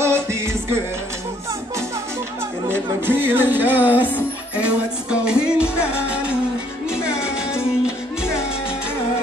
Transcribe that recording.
These girls, you let me really lost. Hey, what's going on? Now, now?